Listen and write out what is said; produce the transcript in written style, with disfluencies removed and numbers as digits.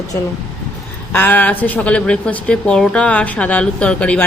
জন্য। আর আছে সকালে ব্রেকফাস্টে পরোটা আর সাদা আলুর তরকারি।